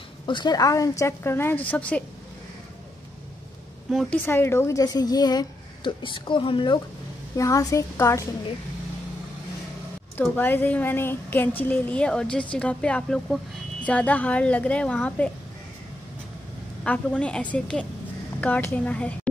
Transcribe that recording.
उसके बाद आगे चेक करना है, जो सबसे मोटी साइड होगी जैसे ये है, तो इसको हम लोग यहाँ से काट लेंगे। तो गाइस अभी मैंने कैंची ले ली है और जिस जगह पे आप लोग को ज़्यादा हार्ड लग रहा है वहाँ पे आप लोगों ने ऐसे के काट लेना है।